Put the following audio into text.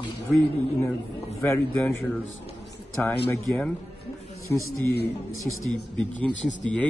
Really in a very dangerous time again since the